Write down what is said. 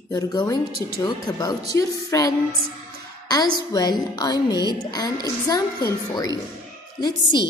You're going to talk about your friends. As well, I made an example for you. Let's see.